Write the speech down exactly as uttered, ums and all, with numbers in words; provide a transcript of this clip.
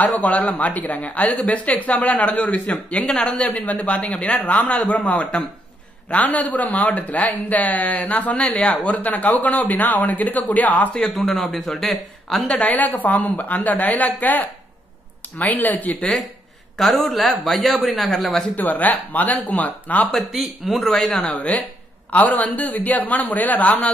ஆர்வ கோளாறுல மாட்டிக்கிறாங்க. அதுக்கு பெஸ்ட் எக்ஸாம்பிளா நடந்த ஒரு விஷயம் எங்க நடந்தது அப்படின்னு வந்து பாத்தீங்க அப்படின்னா ராமநாதபுரம் மாவட்டம். ராமநாதபுரம் மாவட்டத்துல இந்த நான் சொன்னேன் இல்லையா, ஒருத்தனை கவுக்கணும் அப்படின்னா அவனுக்கு இருக்கக்கூடிய ஆசையை தூண்டணும் அப்படின்னு சொல்லிட்டு அந்த டைலாக் ஃபார்ம் அந்த டைலாக்க மைண்ட்ல வச்சுட்டு கரூர்ல வையாபுரி நகர்ல வசித்து வர்ற மதன்குமார், நாற்பத்தி மூன்று வயதானவர், அவர் வந்து வித்தியாசமான முறையில ராமநாத